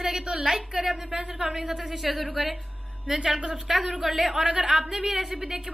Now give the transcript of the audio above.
लगे तो लाइक करें, अपने friends and family के साथ इसे शेयर जरूर करें, मेरे चैनल को सब्सक्राइब जरूर कर ले। और अगर आपने भी रेसिपी देख के।